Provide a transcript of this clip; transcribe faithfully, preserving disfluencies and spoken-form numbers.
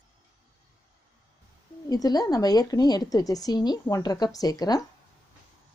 இதில் நம்ம ஏற்கனவே எடுத்து வச்ச சீனி ஒன்றரை கப் சேர்க்குறேன்.